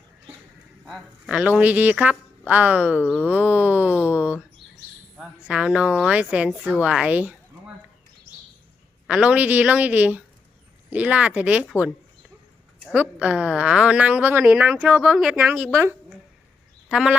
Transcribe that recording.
อ่ะ ลงดีๆ ครับ เออ สาวน้อยแสนสวย อ่ะ ลงดีๆ ลงดีๆ ลีลาแท้เด้พุ่น ฮึบ เออ เอา นั่งเบิ่งอันนี้ นั่งโชว์เบิ่ง เฮ็ดหยังอีกเบิ่ง ทำอะไ